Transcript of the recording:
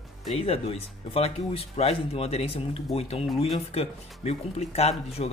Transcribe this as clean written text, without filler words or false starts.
3-2. Eu falo que o Spryzen tem uma aderência muito boa, então o Lui não fica meio complicado de jogar.